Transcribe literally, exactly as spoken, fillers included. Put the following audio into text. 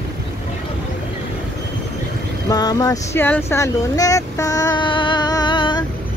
Mamasyal sa Luneta.